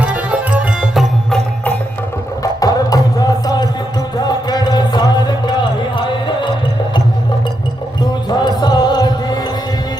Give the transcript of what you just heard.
अरे तुझ्यासाठी तुझ्याकडं सार काही आहे रे, तुझ्यासाठी.